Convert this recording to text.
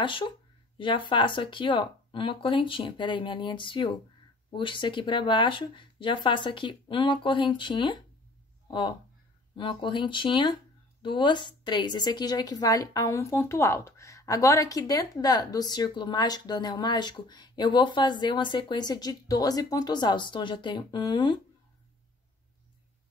Já faço aqui, ó, uma correntinha. Peraí, minha linha desfiou. Puxo isso aqui pra baixo, já faço aqui uma correntinha, ó, uma correntinha, duas, três. Esse aqui já equivale a um ponto alto. Agora, aqui dentro do círculo mágico, do anel mágico, eu vou fazer uma sequência de 12 pontos altos. Então, eu já tenho 1,